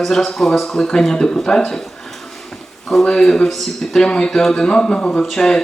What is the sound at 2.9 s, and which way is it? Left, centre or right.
Speech, centre.